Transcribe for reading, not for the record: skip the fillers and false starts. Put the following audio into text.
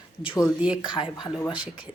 ঝোল দিয়ে খায়, ভালোবাসে খেতে।